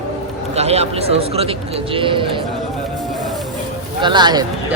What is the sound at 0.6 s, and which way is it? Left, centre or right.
Speech, centre.